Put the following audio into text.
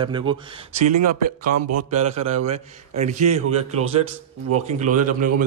अपने को। सीलिंग का काम बहुत प्यारा कराया हुआ है। एंड ये हो गया closets, walking closet अपने को।